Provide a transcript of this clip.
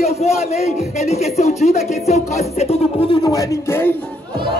Eu vou além. Ele quer ser o Dida, quer ser o Cássio, ser todo mundo e não é ninguém.